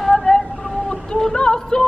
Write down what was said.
De cruz, tú no.